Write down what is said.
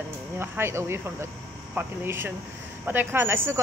And, you know, hide away from the population. But I can't. I still got